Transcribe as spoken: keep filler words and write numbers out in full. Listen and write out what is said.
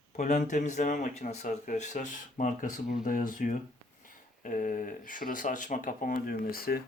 Polen temizleme makinesi arkadaşlar. Markası burada yazıyor. Ee, şurası açma kapama düğmesi.